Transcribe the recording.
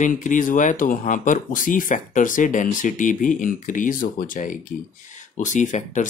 Increase हुआ है तो वहां पर उसी फैक्टर से डेंसिटी भी इंक्रीज हो जाएगी, उसी फैक्टर।